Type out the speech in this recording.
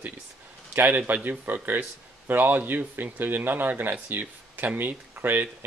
Guided by youth workers, where all youth, including non-organized youth, can meet, create,